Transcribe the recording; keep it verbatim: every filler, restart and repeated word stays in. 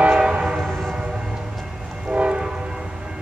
(no speech)